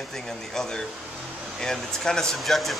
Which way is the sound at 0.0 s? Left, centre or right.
Centre.